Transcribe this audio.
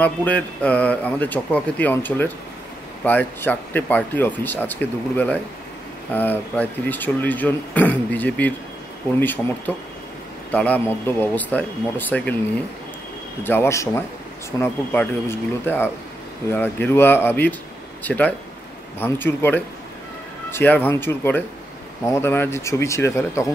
সোনাপুরের আমাদের চক্রআকৃতি অঞ্চলের প্রায় 4টে পার্টি অফিস আজকে দুপুরবেলায় প্রায় 30-40 জন বিজেপির কর্মী সমর্থক তারা মদ্যপ অবস্থায় মোটরসাইকেল নিয়ে যাওয়ার সময় সোনাপুর পার্টি অফিসগুলোতে যারা গেরুয়া আবির ছেটায়, ভাঙচুর করে, চেয়ার ভাঙচুর করে, মমতা ব্যানার্জির ছবি ছিঁড়ে ফেলে। তখন।